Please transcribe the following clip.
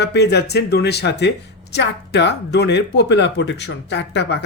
পেয়ে যাচ্ছেন ড্রোনের সাথে চারটা ড্রোনের প্রোপেলার প্রোটেকশন, চারটা পাখা।